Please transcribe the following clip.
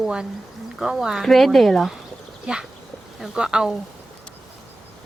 วนก็วาง Grädde เหรอ Ja แล้วก็เอา